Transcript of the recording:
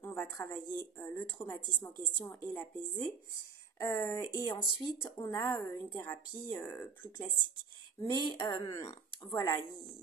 On va travailler le traumatisme en question et l'apaiser. Et ensuite, on a une thérapie plus classique. Mais voilà,